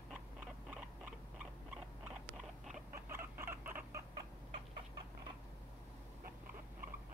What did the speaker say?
(no speech)